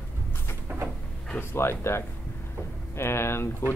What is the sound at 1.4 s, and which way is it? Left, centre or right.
Speech, left.